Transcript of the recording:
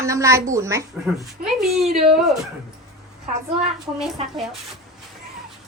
น้ำลายบูดไหม ไม่มีเด้อ ขาวจ้วพ่อแม่ซักแล้ว